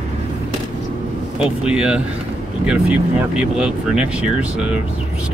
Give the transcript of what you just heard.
Hopefully we'll get a few more people out for next year's.